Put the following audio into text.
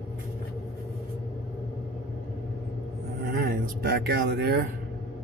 All right, let's back out of there.